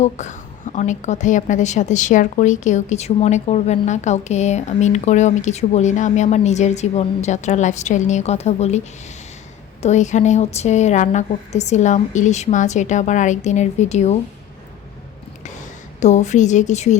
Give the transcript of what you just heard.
হোক, অনেক কথাই আপনাদের সাথে শেয়ার করি, কেউ কিছু মনে করবেন না, কাউকে মিন করেও আমি কিছু বলি না, আমি আমার নিজের জীবনযাত্রা লাইফস্টাইল নিয়ে কথা বলি। তো এখানে হচ্ছে রান্না করতেছিলাম ইলিশ মাছ, এটা আবার আরেক দিনের ভিডিও। তো ফ্রিজে কিছু